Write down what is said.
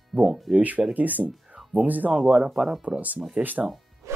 Bom, eu espero que sim. Vamos então agora para a próxima questão.